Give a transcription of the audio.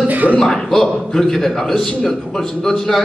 그건 말고 그렇게 되려면 10년도 훨씬 더 지나야.